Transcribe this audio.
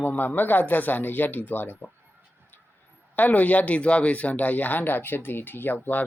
ပေါ်မှာမဂ္ဂသစ္စာနဲ့ရပ်တည်သွားတယ်ပေါ့။အဲ့လိုရပ်တည်သွားပြီဆိုရင်ဒါရဟန္တာဖြစ်သည်အထိရောက်သွား။